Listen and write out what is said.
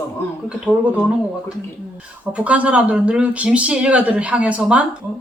그렇게 돌고 도는 것 같은. 그렇게. 북한 사람들은 늘 김씨 일가들을 향해서만.